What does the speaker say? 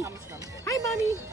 Hi, Mommy.